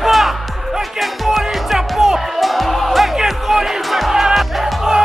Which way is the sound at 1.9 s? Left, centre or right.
Centre.